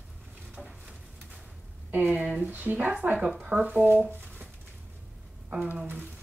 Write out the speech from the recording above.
And she has like a purple